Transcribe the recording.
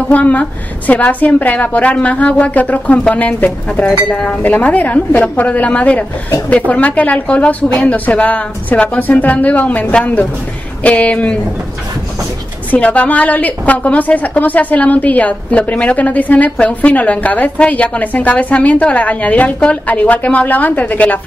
Juanma, se va siempre a evaporar más agua que otros componentes a través de la madera, ¿no? De los poros de la madera, de forma que el alcohol va subiendo, se va concentrando y va aumentando. Si nos vamos a los ¿cómo se hace el amontillado? Lo primero que nos dicen es, pues un fino lo encabeza y ya con ese encabezamiento, al añadir alcohol, al igual que hemos hablado antes de que la